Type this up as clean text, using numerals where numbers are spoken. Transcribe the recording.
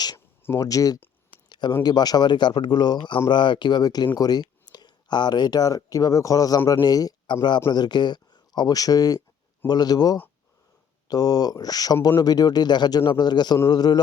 মসজিদ এবং কি বাসাবাড়ির কার্পেটগুলো আমরা কিভাবে ক্লিন করি আর এটার কিভাবে খরচ আমরা নেই, আমরা আপনাদেরকে অবশ্যই বলে দেব। তো সম্পূর্ণ ভিডিওটি দেখার জন্য আপনাদের কাছে অনুরোধ রইল।